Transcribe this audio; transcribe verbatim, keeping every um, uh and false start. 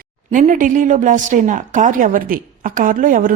నిన్న ఢిల్లీలో బ్లాస్ట్ అయిన కారు ఎవరిది? ఆ కారులో ఎవరు?